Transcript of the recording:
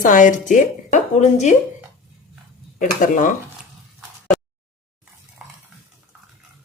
ஆயிடுச்சு. புழிஞ்சி எடுத்துடலாம்.